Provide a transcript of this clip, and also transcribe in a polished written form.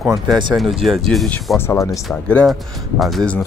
Acontece aí no dia a dia, a gente posta lá no Instagram, às vezes no